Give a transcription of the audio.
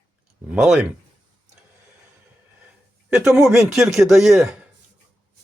Малим. І тому він тільки дає.